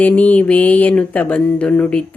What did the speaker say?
ನೀವೇ ಎನ್ನುತ್ತ ಬಂದು ನುಡಿತ.